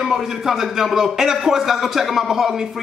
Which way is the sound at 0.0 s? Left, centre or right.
Centre.